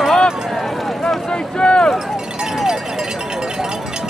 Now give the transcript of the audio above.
Go C2!